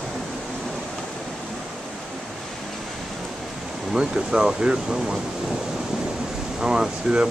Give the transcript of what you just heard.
I think it's out here somewhere. I want to see that.